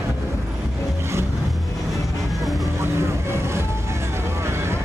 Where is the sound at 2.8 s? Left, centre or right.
Right.